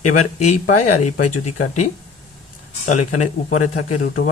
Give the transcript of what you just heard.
এবার এই পাই আর এই পাই যদি কাটি, তাহলে এখানে উপরে থাকে রুট ওভার।